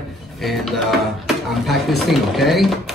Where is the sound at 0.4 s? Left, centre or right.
Centre.